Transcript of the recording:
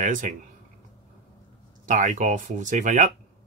寫成大過負1/4。